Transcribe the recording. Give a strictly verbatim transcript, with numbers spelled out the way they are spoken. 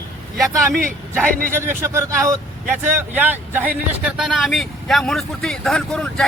याचा आम्ही जाहीर निषेध व्यक्त करत आहोत. याचं या जाहीर निषेध करताना आम्ही या मनुस्मृती दहन करून जाहीर.